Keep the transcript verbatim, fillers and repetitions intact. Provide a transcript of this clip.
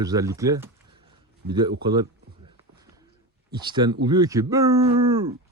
Özellikle bir de o kadar içten uluyor ki. Brrr.